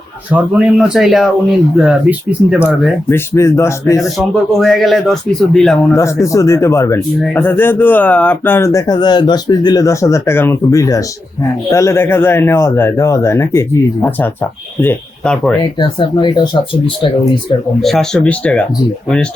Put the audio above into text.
সর্বনিম্ন চাইলে উনি 20 পিস নিতে পারবে। 20 পিস, 10 পিস। সম্পর্ক হয়ে গেলে 10 পিসও দিলাম ওনার সাথে। 10 পিসও দিতে পারবেন। আচ্ছা, যেহেতু আপনার দেখা যায় 10 পিস দিলে 10,000 টাকার মতো বিল আসে, তাহলে দেখা যায় নেওয়া যায়, দেওয়া যায় নাকি? জি। আচ্ছা আচ্ছা, জি, তারপরে? একটা আছে আপনার, এটাও 720 টাকা উইনস্টার কোম্পানি। 720 টাকা। জি।